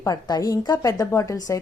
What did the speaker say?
పడతాయి. ఇంకా పెద్ద బాటిల్స్ అయితే.